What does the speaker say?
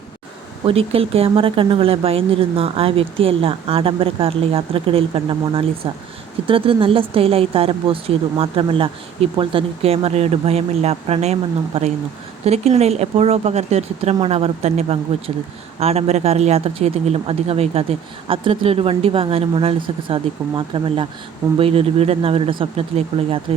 ഒരിക്കൽ ക്യാമറക്കണ്ണുകളെ ഭയന്നിരുന്ന ആ വ്യക്തിയല്ല ആഡംബര കാറിലെ യാത്രക്കിടയിൽ കണ്ട മൊണാലിസ. ചിത്രത്തിൽ നല്ല സ്റ്റൈലായി താരം പോസ് ചെയ്തു. മാത്രമല്ല, ഇപ്പോൾ തനിക്ക് ക്യാമറയോട് ഭയമില്ല, പ്രണയമെന്നും പറയുന്നു. തിരക്കിനിടയിൽ എപ്പോഴോ പകർത്തിയ ഒരു ചിത്രമാണ് അവർ തന്നെ പങ്കുവച്ചത്. ആഡംബര കാറിൽ യാത്ര ചെയ്തെങ്കിലും അധികം വൈകാതെ അത്തരത്തിലൊരു വണ്ടി വാങ്ങാനും മൊണാലിസയ്ക്ക് സാധിക്കും. മാത്രമല്ല, മുംബൈയിൽ ഒരു വീടെന്ന അവരുടെ സ്വപ്നത്തിലേക്കുള്ള യാത്രയിലാണ്.